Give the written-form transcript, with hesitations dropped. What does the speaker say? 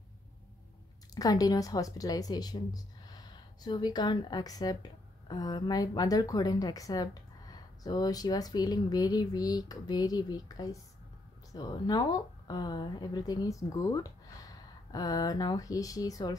Continuous hospitalizations. So we can't accept. My mother couldn't accept. So she was feeling very weak, very weak, guys. So now everything is good. Now she is also.